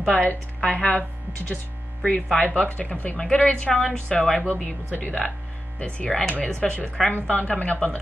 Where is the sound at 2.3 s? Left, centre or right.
Left.